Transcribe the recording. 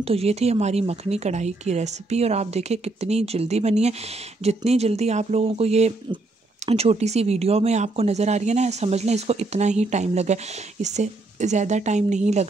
तो ये थी हमारी मखनी कढ़ाई की रेसिपी और आप देखें कितनी जल्दी बनी है। जितनी जल्दी आप लोगों को ये छोटी सी वीडियो में आपको नज़र आ रही है ना, समझ लें इसको इतना ही टाइम लगा है, इससे ज़्यादा टाइम नहीं लगा।